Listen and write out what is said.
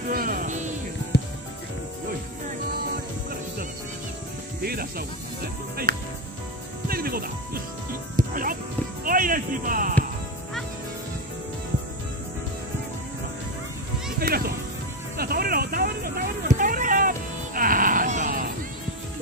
すごい。手出した方が簡単。はい。投げてこうだ。よし。はい、ナイスキーパー。はい、ラスト。さあ、倒れろ、倒れろ、倒れろ、倒れろ。あー、さあ。